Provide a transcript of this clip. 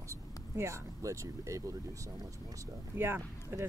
Awesome. Yeah. Let you able to do so much more stuff. Yeah, it is.